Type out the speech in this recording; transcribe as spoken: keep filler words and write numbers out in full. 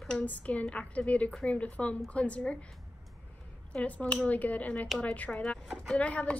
Prone Skin Activated Cream to Foam Cleanser, and it smells really good, and I thought I'd try that. And then I have this